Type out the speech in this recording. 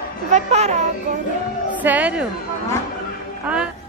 Vai parar agora. Sério? Ah.